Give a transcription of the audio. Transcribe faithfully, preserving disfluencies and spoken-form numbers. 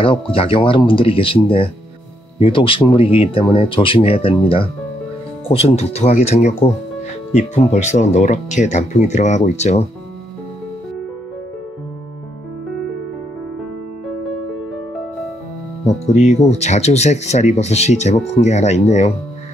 간혹 약용하는 분들이 계신데 유독 식물이기 때문에 조심해야 됩니다. 꽃은 독특하게 생겼고 잎은 벌써 노랗게 단풍이 들어가고 있죠. 어, 그리고 자주색 싸리버섯이 제법 큰 게 하나 있네요.